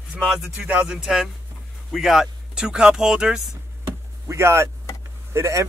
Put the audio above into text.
This Mazda 2010. We got two cup holders. We got an